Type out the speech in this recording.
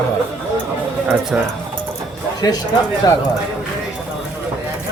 আচ্ছা, শেষ কাপ চা ঘর।